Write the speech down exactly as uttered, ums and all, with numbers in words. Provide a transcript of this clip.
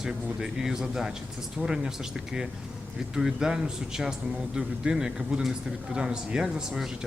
Буде і задачі — це створення все ж таки відповідальну сучасну молоду людину, яка буде нести відповідальність як за своє життя.